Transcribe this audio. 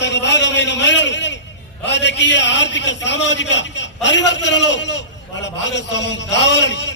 భాగమైన మహిళలు రాజకీయ, ఆర్థిక, సామాజిక పరివర్తనలో వాళ్ళ భాగస్వామ్యం కావాలని.